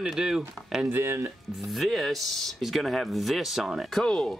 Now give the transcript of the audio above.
To do, and then this is going to have this on it. Cool.